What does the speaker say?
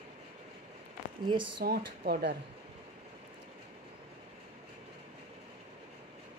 ये सौंठ पाउडर।